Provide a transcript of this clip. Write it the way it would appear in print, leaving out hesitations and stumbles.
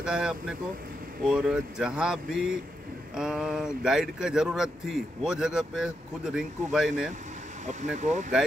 है अपने को। और जहाँ भी गाइड का ज़रूरत थी वो जगह पे खुद रिंकू भाई ने अपने को गाइड।